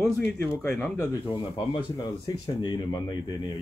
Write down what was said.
원숭이 띠 볼까요? 남자들 좋은 날 밥 마시러 가서 섹시한 여인을 만나게 되네요.